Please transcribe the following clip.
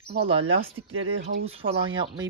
Valla lastikleri havuz falan yapmayı